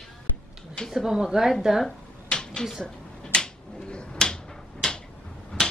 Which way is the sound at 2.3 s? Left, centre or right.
Left.